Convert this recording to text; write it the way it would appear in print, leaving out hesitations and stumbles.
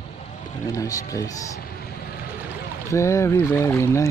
Very nice place. Very, very nice.